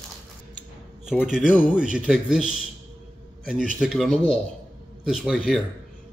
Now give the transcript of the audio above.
So what you do is you take this and you stick it on the wall, this way here.